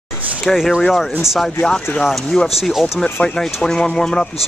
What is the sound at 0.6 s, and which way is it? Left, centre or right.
Speech, centre.